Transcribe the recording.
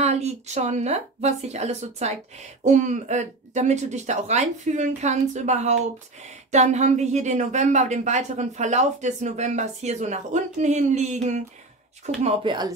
Liegt schon, ne? Was sich alles so zeigt, damit du dich da auch reinfühlen kannst überhaupt. Dann haben wir hier den November, den weiteren Verlauf des Novembers hier so nach unten hin liegen. Ich gucke mal, ob ihr alles